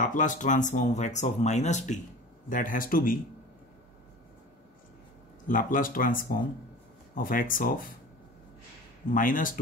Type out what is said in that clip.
Laplace transform of x of minus t, that has to be Laplace transform of x of minus.